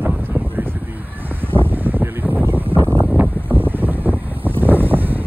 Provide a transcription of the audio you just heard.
Hier liegt.